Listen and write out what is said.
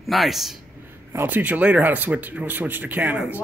Nice. I'll teach you later how to switch to cannons.